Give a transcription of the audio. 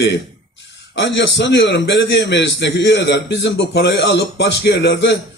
Değil. Ancak sanıyorum belediye meclisindeki üyeler bizim bu parayı alıp başka yerlerde